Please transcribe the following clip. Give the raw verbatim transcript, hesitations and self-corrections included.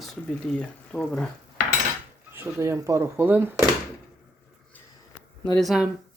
Собі ліє. Добре. Ще даємо пару хвилин. Нарізаємо.